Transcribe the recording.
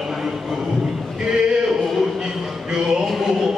Nke onyinyo ọnwụ.